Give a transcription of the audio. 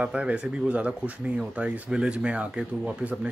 आता है। वैसे भी वो ज़्यादा खुश नहीं होता है इस विलेज में आके, तो वापस अपने।